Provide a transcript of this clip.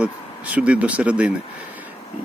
Сюди до середини.